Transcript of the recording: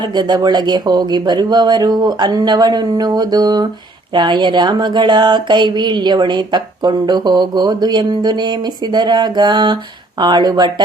ಮಾರ್ಗದ ಒಳಗೆ ಹೋಗಿ ಬರುವವರು ಅನ್ನವನುಣ್ಣುವುದು, ರಾಯರಾಮಗಳ ಕೈವೀಳ್ಯವಣೆ ತಕ್ಕೊಂಡು ಹೋಗೋದು ಎಂದು ನೇಮಿಸಿದರಾಗ ಆಳುಭಟ.